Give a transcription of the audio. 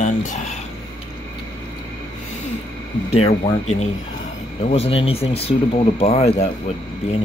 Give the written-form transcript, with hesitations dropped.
And there wasn't anything suitable to buy that would be any